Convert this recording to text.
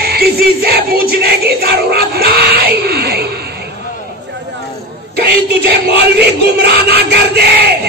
किसी से पूछने की जरूरत नहीं। कहीं तुझे मौलवी गुमराह ना कर दे।